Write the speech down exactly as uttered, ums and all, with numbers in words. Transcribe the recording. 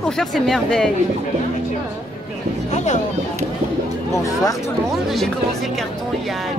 Pour faire ces merveilles. Alors, bonsoir tout le monde. J'ai commencé le carton il y a